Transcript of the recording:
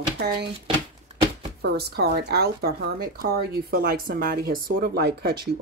Okay. First card out, the Hermit card. You feel like somebody has sort of like cut you